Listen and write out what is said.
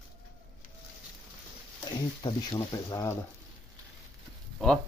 Eita, bichona pesada. Ó.